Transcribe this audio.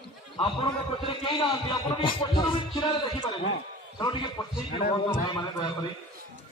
ଆପଣଙ୍କ ପଛରେ କେହି ନାହାନ୍ତି, ଆପଣ ଟିକେ ପଛରୁ ବି ଛିଡ଼ାରେ ଦେଖିପାରିବେ। ତେଣୁ ଟିକେ ପଛେଇକି ରୁହନ୍ତୁ ଭାଇମାନେ ଦୟାକରି।